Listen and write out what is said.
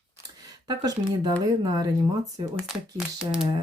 Також мені дали на реанімацію ось такі ще.